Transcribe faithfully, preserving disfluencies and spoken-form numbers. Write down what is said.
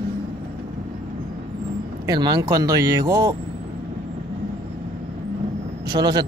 El man cuando llegó solo se